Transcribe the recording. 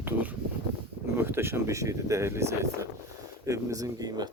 Möhtəşəm bir şeydir, dəyərli izləyicilər. Evimizin qiyməti.